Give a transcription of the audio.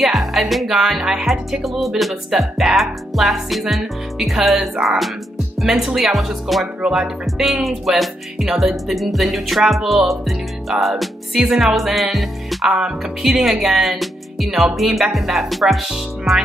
Yeah, I've been gone. I had to take a little bit of a step back last season because mentally I was just going through a lot of different things with, you know, the new travel of the new season I was in, competing again, you know, being back in that fresh.